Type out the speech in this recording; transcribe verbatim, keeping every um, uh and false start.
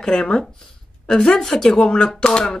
Κρέμα. Δεν θα καιγόμουν τώρα να